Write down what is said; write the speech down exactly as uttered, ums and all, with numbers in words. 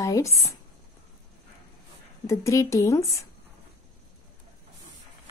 Writes the greetings.